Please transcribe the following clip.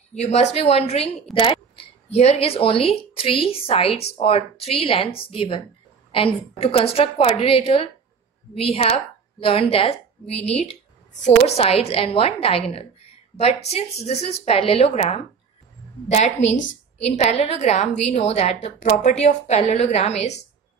You must be wondering that here is only 3 sides or 3 lengths given, and to construct quadrilateral we have learned that we need 4 sides and 1 diagonal. But since this is parallelogram, that means in parallelogram we know that the property of parallelogram is